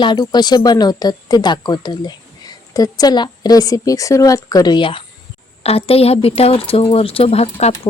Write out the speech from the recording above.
लाडू कसे बनवतात ते दाखवतले. तर चला रेसिपीक सुरुवात करूया. आता ह्या बिटावरचो वरचो भाग कापून.